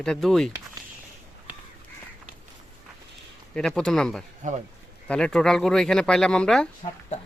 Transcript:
এটা দুই, এটা প্রথম নাম্বার। হ্যাঁ ভাই। তাহলে টোটাল গরু এখানে পাইলাম আমরা 7টা।